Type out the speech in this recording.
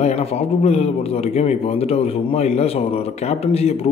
ஏன்னா Faf to பிளஸஸை பொறுத்த வரைக்கும் இப்போ வந்துட்டு அவர் சும்மா இல்லை. ஸோ அவர் ஒரு கேப்டன்சியை ப்ரூவ்